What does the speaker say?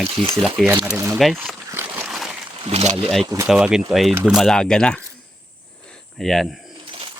Nagsisilakihan na rin ano guys. Di bali ay kung tawagin to ay dumalaga na. Ayan.